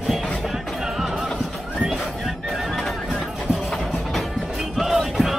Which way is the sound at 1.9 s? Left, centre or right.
Centre.